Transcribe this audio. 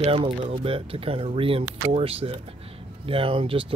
Stem a little bit to kind of reinforce it down just a